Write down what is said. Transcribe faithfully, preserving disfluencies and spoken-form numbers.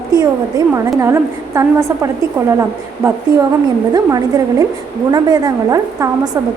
யோகத்தை மனதினாலும் தன்வசப்படுத்திக் கொள்ளலாம். பக்தி யோகம் என்பது மனிதர்களின் குணபேதங்களால் தாமச.